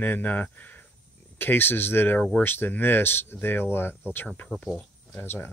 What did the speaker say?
In cases that are worse than this, they'll turn purple, as I